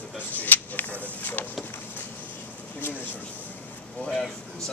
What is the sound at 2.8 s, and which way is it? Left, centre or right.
Speech, left.